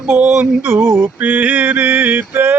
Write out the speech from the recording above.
বন্ধু পীড়িতে।